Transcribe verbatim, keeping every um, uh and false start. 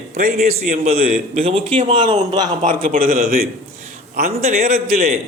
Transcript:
Privacy என்பது மிக முக்கியமான ஒன்றாக பார்க்கப்படுகிறது. அந்த நேரத்திலே.